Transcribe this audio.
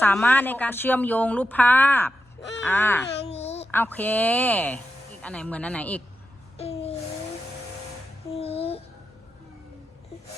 สามารถในการเชื่อมโยงรูปภาพ อันนี้ โอเค อีกอันไหนเหมือนอันไหนอีก อันนี้นี้